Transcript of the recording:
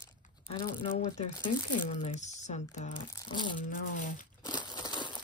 I don't know what they're thinking when they sent that. Oh no.